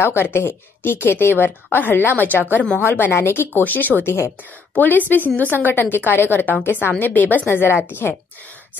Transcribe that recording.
करते हैं। तीखे तेवर और हल्ला मचाकर माहौल बनाने की कोशिश होती है। पुलिस भी हिंदू संगठन के कार्यकर्ताओं के सामने बेबस नजर आती है।